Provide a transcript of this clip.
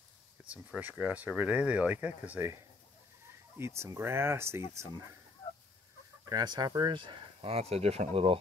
Get some fresh grass every day. They like it because they eat some grass, they eat some grasshoppers, lots of different little